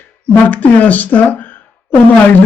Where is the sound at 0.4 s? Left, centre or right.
Left.